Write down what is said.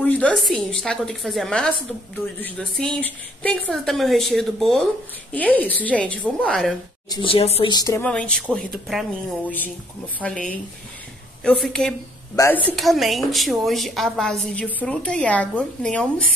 Os docinhos, tá? Que eu tenho que fazer a massa dos docinhos, tem que fazer também o recheio do bolo. E é isso, gente, vambora. O dia foi extremamente corrido pra mim hoje, como eu falei. Eu fiquei basicamente hoje à base de fruta e água, nem almocei.